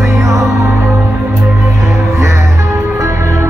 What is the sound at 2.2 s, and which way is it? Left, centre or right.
Music, right.